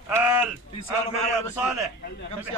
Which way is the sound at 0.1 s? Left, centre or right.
Centre.